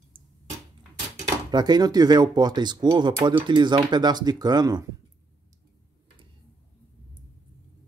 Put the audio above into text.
Para quem não tiver o porta-escova, pode utilizar um pedaço de cano.